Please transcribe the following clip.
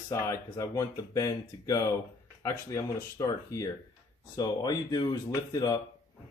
Side because I want the bend to go. Actually, I'm going to start here. So all you do is lift it up.